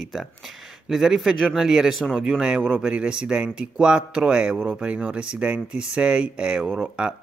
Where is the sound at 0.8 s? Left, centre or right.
Centre.